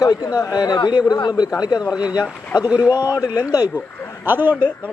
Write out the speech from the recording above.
വയ്ക്കുന്ന വീഡിയോ കൂടി നിങ്ങൾ മുമ്പിൽ കാണിക്കാന്ന് പറഞ്ഞു കഴിഞ്ഞാൽ അത് ഒരുപാട് ലെന്തായി പോകും. അതുകൊണ്ട് നമ്മൾ.